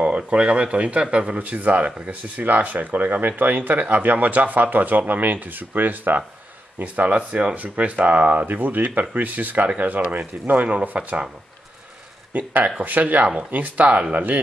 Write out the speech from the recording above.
Il collegamento a internet per velocizzare, perché se si lascia il collegamento a internet, abbiamo già fatto aggiornamenti su questa installazione, su questa DVD, per cui si scarica gli aggiornamenti. Noi non lo facciamo. Ecco, scegliamo installa.